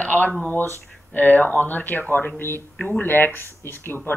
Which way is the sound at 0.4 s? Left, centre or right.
Left.